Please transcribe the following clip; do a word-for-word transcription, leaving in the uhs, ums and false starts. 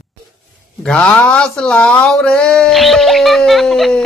घास लाओ रे।